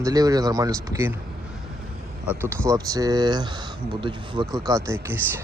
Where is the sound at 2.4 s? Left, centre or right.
Centre.